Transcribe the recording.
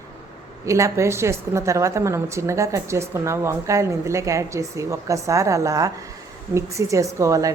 ఇలా పేస్ట్ చేసుకున్న తర్వాత మనం చిన్నగా కట్ చేసుకున్న వంకాయలను ఇందులోకి యాడ్ చేసి ఒక్కసారి అలా మిక్సీ చేసుకోవాలండి.